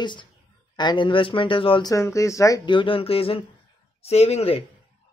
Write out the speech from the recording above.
And investment has also increased, right, due to increase in saving rate.